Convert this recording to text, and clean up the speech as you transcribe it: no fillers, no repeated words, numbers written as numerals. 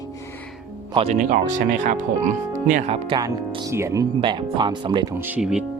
พอจะนึกออกใช่ไหมครับผมเนี่ยครับการเขียนแบบความสำเร็จของชีวิต